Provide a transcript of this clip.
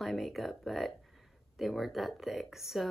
Makeup, but they weren't that thick, so.